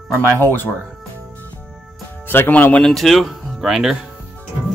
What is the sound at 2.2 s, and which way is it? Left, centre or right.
Speech, left.